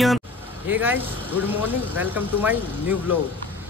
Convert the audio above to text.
Hey guys, good morning, welcome to my new vlog.